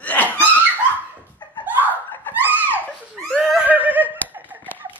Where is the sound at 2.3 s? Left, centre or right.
Left.